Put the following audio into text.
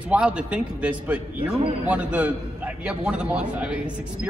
It's wild to think of this, but you have one of the most, I guess, experienced.